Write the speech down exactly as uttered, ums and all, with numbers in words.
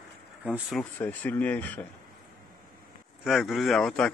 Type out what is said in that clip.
Конструкция сильнейшая. Так, друзья, вот так.